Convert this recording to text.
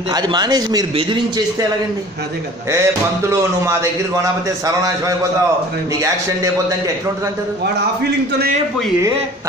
అది మానేసి మీరు బెదిరించేస్తే ఎలాగండి? అదే కదా. ఏ పంతులు నువ్వు మా దగ్గర కొనకపోతే సర్వనాశనం అయిపోతావు, నీకు యాక్సిడెంట్ అయిపోద్ది అంటే ఎట్లా ఉంటుంది అంటారు? వాడు ఆ ఫీలింగ్ తోనే పోయి.